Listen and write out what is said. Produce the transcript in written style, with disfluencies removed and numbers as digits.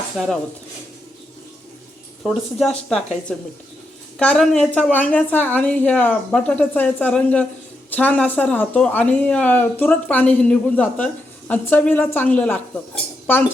टाकणार आहोत. थोडंसं जास्त टाकायचं मीठ, कारण याचा वांग्याचा आणि ह्या बटाट्याचा याचा रंग छान असा राहतो आणि तुरट पाणी हे निघून जातं आणि चवीला चांगलं लागतं.